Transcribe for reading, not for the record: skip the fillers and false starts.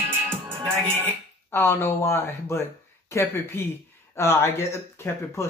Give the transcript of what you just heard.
I don't know why, but Kept It P. I get kept it push.